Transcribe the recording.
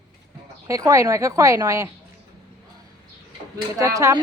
ค่อยๆหน่อยค่อยๆหน่อย เดี๋ยวจะช้ำ